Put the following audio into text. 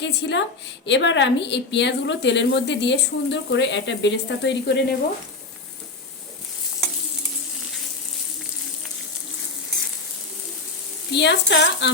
রেখেছিলাম। এবার আমি এই পেঁয়াজগুলো তেলের মধ্যে দিয়ে সুন্দর করে একটা বেরেস্তা তৈরি করে নেব। পেঁয়াজটা।